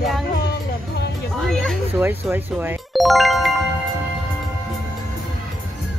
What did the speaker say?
สวยสวยสวย